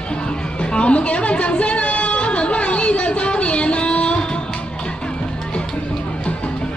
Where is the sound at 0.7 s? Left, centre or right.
Left.